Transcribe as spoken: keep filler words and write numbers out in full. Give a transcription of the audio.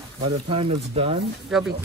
By the time it's done, They'll be